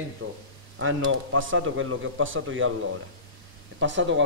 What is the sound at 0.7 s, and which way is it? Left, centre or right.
Speech, right.